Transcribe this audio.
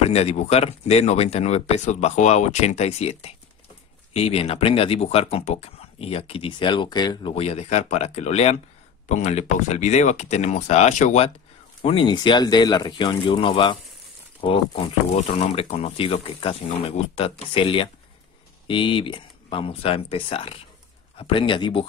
Aprende a dibujar de 99 pesos bajó a 87. Y bien, aprende a dibujar con Pokémon. Y aquí dice algo que lo voy a dejar para que lo lean. Pónganle pausa al video. Aquí tenemos a Oshawott, un inicial de la región Unova, o con su otro nombre conocido que casi no me gusta, Teselia. Y bien, vamos a empezar. Aprende a dibujar.